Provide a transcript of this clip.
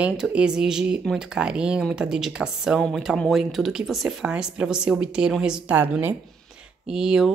Exige muito carinho, muita dedicação, muito amor em tudo que você faz para você obter um resultado, né? E eu